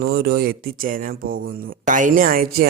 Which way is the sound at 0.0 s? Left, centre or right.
Right.